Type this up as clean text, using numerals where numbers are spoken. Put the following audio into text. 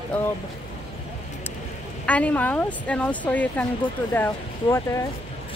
Of animals, and also you can go to the water.